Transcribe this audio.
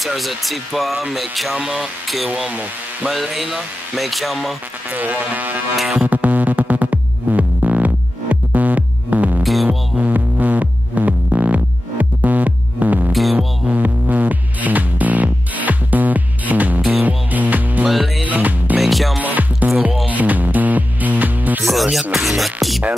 There's a tipa me chiama che uomo. Malena me chiama che uomo. Che uomo. Che uomo. Che uomo. Malena me chiama che uomo. La mia prima tipa.